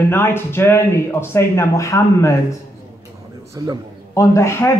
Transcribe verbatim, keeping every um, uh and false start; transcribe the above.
Night journey of Sayyidina Muhammad on the heavens.